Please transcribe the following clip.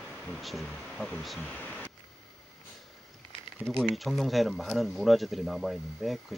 위치를 하고 있습니다. 그리고 이 청룡사에는 많은 문화재들이 남아있는데 그